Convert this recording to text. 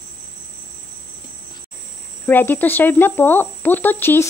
Ready to serve na po, puto cheese.